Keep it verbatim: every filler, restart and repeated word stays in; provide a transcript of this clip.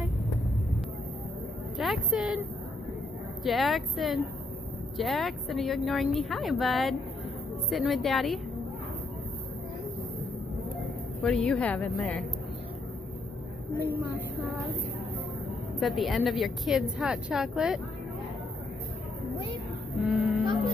Jackson! Jackson! Jackson, are you ignoring me? Hi, bud. Sitting with Daddy? What do you have in there? Marshmallows. Is that the end of your kids' hot chocolate? Mm.